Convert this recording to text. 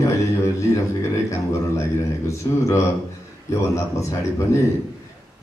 अहिले यो लिइराखेरै काम गर्न लागिरहेको छु र योभन्दा पछाडि पनि।